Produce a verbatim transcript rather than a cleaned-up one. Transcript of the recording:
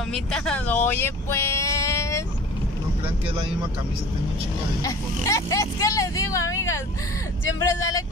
Palomitas, oye pues. No crean que es la misma camisa, tengo un chingo de color. Es que les digo, amigas, siempre sale.